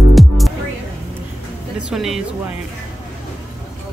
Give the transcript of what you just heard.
This one is what?